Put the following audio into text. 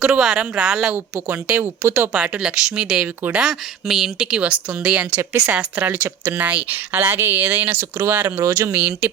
శుక్రవారం రాళ్ల ఉప్పు కొంటే ఉప్పుతో పాటు లక్ష్మీదేవి కూడా మీ ఇంటికి వస్తుంది అని చెప్పి శాస్త్రాలు చెప్తున్నాయి. అలాగే ఏదైనా శుక్రవారం రోజు మీ ఇంటి